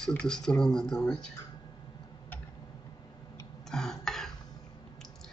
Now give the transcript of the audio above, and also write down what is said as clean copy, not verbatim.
С этой стороны давайте. Так.